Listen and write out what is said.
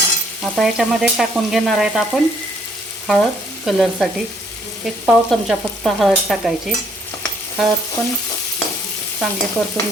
आता याच्यामध्ये टाकून घेणार आहेत आपण हळद कलरसाठी. एक पाव चमचा फक्त हळद टाकायची. हळद पण चांगली परतून.